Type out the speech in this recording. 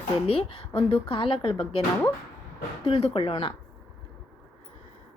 ಒಂದು ಕಾಲಗಳ ಬಗ್ಗೆ ನಾವು ತಿಳಿದುಕೊಳ್ಳೋಣ.